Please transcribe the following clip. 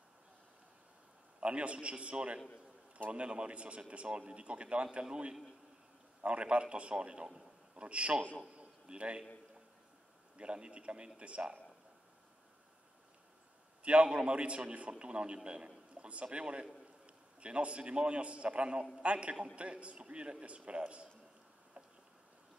Al mio successore, colonnello Maurizio Settesoldi, dico che davanti a lui ha un reparto solido, roccioso, direi graniticamente sardo. Ti auguro, Maurizio, ogni fortuna, ogni bene, consapevole che i nostri dimonios sapranno anche con te stupire e superarsi.